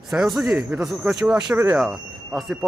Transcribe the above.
Servus lidi, vítáte se u dalšího videa. Asi po